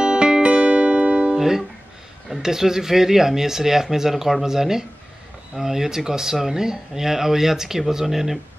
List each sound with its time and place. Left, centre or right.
0.0 s music: centre
1.3 s music: centre
2.2 s speech: centre